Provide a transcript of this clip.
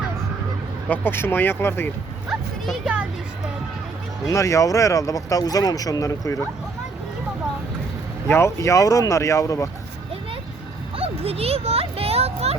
Bak bak şu manyaklar da geliyor. Bak gri geldi işte. Dedim. Bunlar yavru herhalde. Bak daha uzamamış onların kuyruğu. Onlar gri baba. Yavru onlar, yavru bak. Evet. Ama gri var, beyaz var.